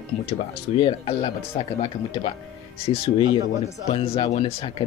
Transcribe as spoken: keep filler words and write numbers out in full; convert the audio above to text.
Mutu ba. Soyayyar Allah ba ta saka zaka mutu ba, sai soyayyar wani banza, wani sakar.